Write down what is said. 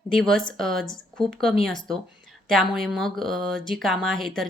दिवस खूप कमी असतो. त्यामुळे मग जी कामं आहे तर.